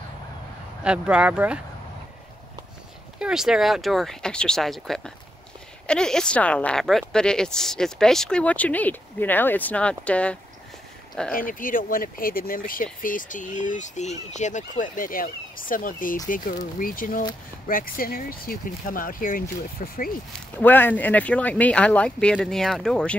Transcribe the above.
Of Barbara. Here is their outdoor exercise equipment. And it's not elaborate, but it's basically what you need. You know, it's not... And if you don't want to pay the membership fees to use the gym equipment at some of the bigger regional rec centers, you can come out here and do it for free. Well, and if you're like me, I like being in the outdoors.